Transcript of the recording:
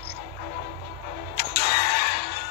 (no speech)